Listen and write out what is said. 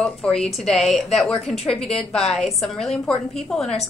For you today that were contributed by some really important people in our